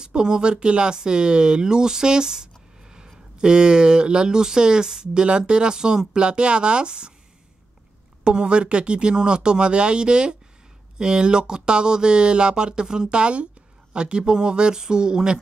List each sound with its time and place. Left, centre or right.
0.0 s speech: centre
8.2 s speech: centre